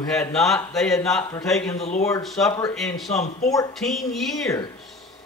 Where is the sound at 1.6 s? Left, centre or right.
Centre.